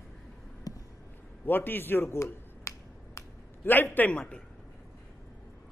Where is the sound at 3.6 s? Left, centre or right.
Left.